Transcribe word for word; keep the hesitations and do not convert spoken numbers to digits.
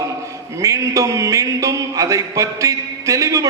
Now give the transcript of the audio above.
மீண்டும் மீண்டும் அதை பற்றி தெளிவு.